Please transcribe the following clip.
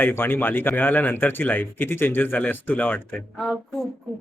Life आणि मालिका मिळाल्यानंतरची life किती चेंजेस झाले असं तुला वाटतंय? खूप खूप.